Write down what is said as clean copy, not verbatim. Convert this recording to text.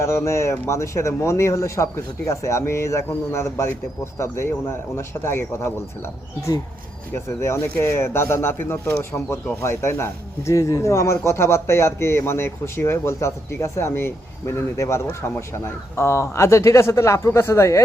কারণে মানুষের মনই হলো সবকিছু, ঠিক আছে। আমি যখন ওনার বাড়িতে প্রস্তাব দেই, ওনার সাথে আগে কথা বলছিলাম, জি। ঠিক আছে, যে অনেকে দাদা নাতিনও তো সম্পর্ক হয়, তাই না? জি জি। উনিও আমার কথাবার্তায় আর কি মানে খুশি হয়ে বলছে আচ্ছা ঠিক আছে, আমি মেনে নিতে পারবো, সমস্যা নাই। ও আচ্ছা ঠিক আছে, তাহলে আপুর কাছে যাই।